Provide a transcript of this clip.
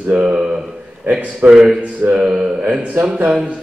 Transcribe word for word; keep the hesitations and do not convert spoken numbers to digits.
uh, experts, uh, and sometimes.